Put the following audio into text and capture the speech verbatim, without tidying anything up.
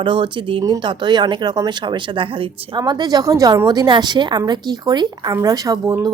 হচ্ছি দিন দিন ততই অনেক রকমের সমস্যা দেখা দিচ্ছে। আমাদের যখন জন্মদিন আসে আমরা কি করি, আমরা সব বন্ধু।